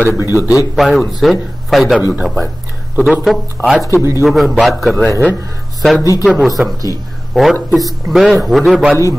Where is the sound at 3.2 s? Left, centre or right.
Centre.